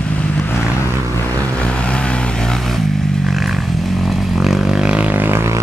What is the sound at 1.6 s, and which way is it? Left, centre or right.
Vehicle, centre.